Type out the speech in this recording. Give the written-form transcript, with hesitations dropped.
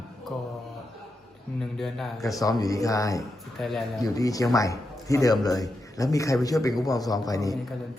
ก็1 เดือนได้ ก็ซ้อมอยู่ที่ค่าย ที่ไทยแลนด์แล้ว อยู่ที่เชียงใหม่ที่เดิมเลย แล้วมีใครไปช่วยเป็นกู้บอลซ้อมไฟต์นี้ นี่ก็เริ่ม